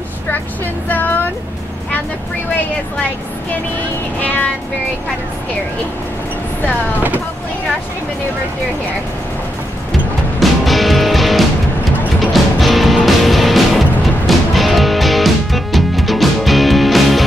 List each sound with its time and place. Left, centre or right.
0.8 s speech: left
4.2 s music: centre
10.4 s music: centre